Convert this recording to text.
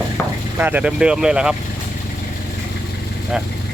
น่าจะเดิมๆเลยแหละครับ อ่ะ